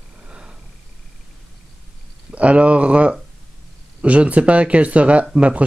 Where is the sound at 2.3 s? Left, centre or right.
Right.